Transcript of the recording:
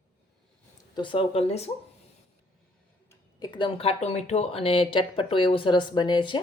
તો સર્વ કરી લઈશું. એકદમ ખાટો મીઠો અને ચટપટો એવું સરસ બને છે.